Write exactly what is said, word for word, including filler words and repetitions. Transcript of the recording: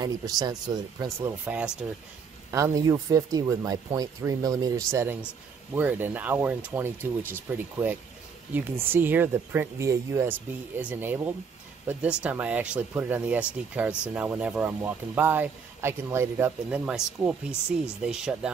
ninety percent so that it prints a little faster. On the U fifty with my point three millimeter settings, we're at an hour and twenty-two, which is pretty quick. You can see here the print via U S B is enabled, but this time I actually put it on the S D card, so now whenever I'm walking by, I can light it up, and then my school P Cs, they shut down.